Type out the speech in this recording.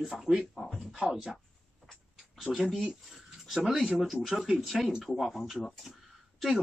法规啊，我们套一下。首先，第一，什么类型的主车可以牵引拖挂房车？这个。